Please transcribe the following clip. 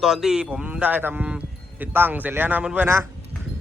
ตอนที่ผมได้ทำติดตั้งเสร็จแล้วนะเพื่อนๆนะ